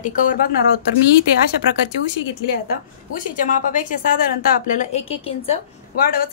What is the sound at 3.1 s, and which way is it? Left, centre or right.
A woman's voice, left.